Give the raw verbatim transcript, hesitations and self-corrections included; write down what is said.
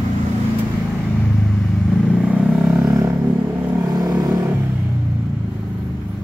(no speech)